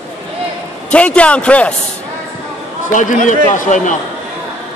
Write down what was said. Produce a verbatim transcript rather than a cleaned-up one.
Take down, Chris. Slide your knee across right now.